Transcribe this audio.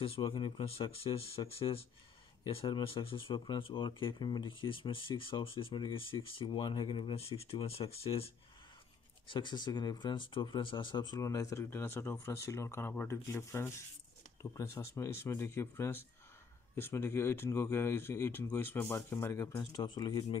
हुआ कि नहीं friends, success success SR में सक्सेस हुआ फ्रेंड्स। और केपी में देखिए इसमें 6 हाउस, इसमें देखिए 61 है कि नहीं friends, 61 success success है कि नहीं फ्रेंड्स। तो फ्रेंड्स आज आप लोग नए तरीके देना चाहता हूँ फ्रेंड्स सिलोन खानापारा के लिए फ्रेंड्स। तो फ्रेंड्स इसमें देखिए फ्रेंड्स, इसमें देखिए 18 को क्या है, 18 को इसमें बार के मारेगा फ्रेंड्स। तो आप लोग हिट में।